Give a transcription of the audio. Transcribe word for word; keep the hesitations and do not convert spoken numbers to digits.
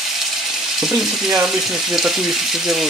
Ну, в принципе, я обычно себе такую яичницу делаю.